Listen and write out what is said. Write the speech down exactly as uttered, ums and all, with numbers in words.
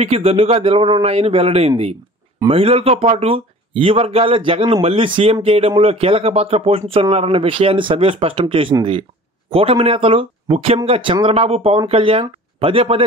దన్నుగా నిలవనున్నాయని వెల్లడైంది. మహిళలతో పాటు ఈ వర్గాలే జగన్ మళ్లీ సీఎం చేయడంలో కీలక పాత్ర పోషించనున్నారన్న విషయాన్ని సర్వే స్పష్టం చేసింది. కూటమి నేతలు, ముఖ్యంగా చంద్రబాబు, పవన్ కళ్యాణ్ పదే పదే.